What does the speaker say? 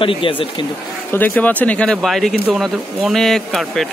Gadget কিন্তু। তো দেখতে পাচ্ছেন এখানে বাইরে কিন্তু ওনাদের অনেক কার্পেট।